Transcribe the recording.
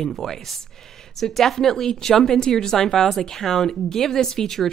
Invoice. So definitely jump into your DesignFiles account, give this feature a